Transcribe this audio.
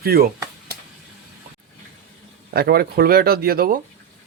প্রিয়। একেবারে খোলবাটাও দিয়ে দেবো।